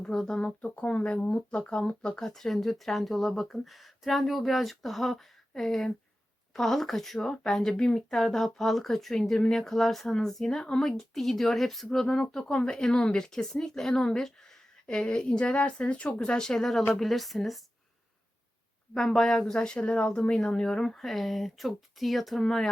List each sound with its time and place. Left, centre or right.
0.1 s speech: centre
0.4 s speech: left; by 17.6 s centre
18.9 s speech: centre
19.5 s speech: left
21.0 s speech: centre